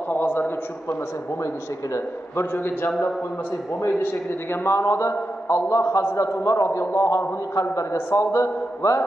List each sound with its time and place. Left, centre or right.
0.1 s a sound: left
2.3 s a man's voice: left
4.7 s a man's voice: left